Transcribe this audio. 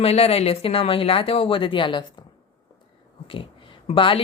महिला राहिली असती ना महिला, तेव्हा वदती आलं असतं. ओके. बाली.